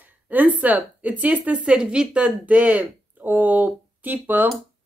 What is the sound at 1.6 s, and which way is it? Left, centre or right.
Speech, right.